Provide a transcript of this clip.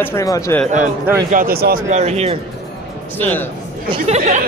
That's pretty much it. And then we've got this awesome guy right here, Steve.